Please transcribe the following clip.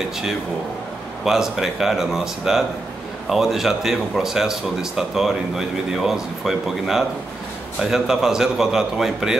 Coletivo quase precário na nossa cidade, onde já teve um processo licitatório em 2011 e foi impugnado. A gente está fazendo, contratou uma empresa.